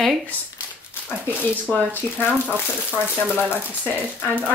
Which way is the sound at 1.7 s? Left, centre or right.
Left.